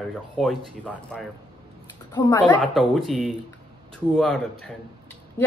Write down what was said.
就開始辣翻。同埋咧，個辣度好似 2 out of 10。